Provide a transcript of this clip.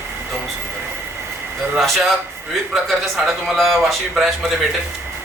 एकदम सुंदर आहे. तर अशा विविध प्रकारच्या साड्या तुम्हाला वाशी ब्रँचमध्ये भेटेल.